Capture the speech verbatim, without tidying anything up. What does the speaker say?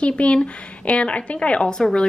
Keeping. And I think I also really